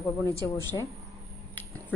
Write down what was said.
করবো নিচে বসে।